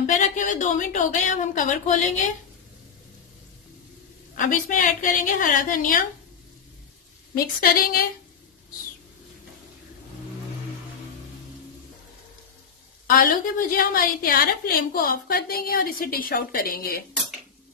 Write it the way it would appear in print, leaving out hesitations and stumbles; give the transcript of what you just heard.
पे रखे हुए 2 मिनट हो गए। अब हम कवर खोलेंगे। अब इसमें ऐड करेंगे हरा धनिया, मिक्स करेंगे। आलू की भुजिया हमारी तैयार है। फ्लेम को ऑफ कर देंगे और इसे डिश आउट करेंगे।